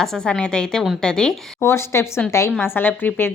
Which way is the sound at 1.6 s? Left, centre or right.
Left.